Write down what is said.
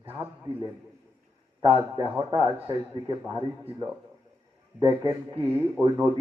ঝাঁপ দিলেন। তার দেহটা শেষ দিকে ভারী ছিল। দেখেন কি ওই নদী।